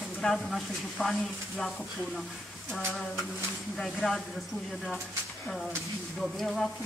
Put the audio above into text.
Gradu, našoj županiji jako puno. Mislim da je grad zaslužio da dobije ovakvu.